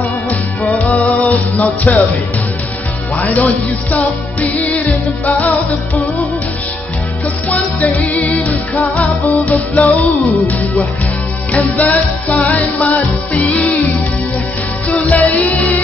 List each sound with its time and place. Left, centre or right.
0.7 s music: left
3.3 s music: left
7.4 s music: left
11.7 s music: left
14.9 s music: left